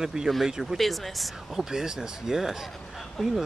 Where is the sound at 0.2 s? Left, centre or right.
Centre.